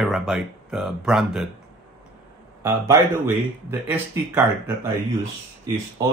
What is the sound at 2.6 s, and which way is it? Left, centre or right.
Speech, centre.